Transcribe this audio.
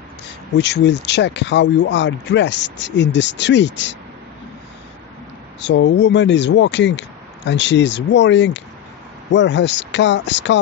which will check how you are dressed in the street. So a woman is walking and she is worrying where her scarf.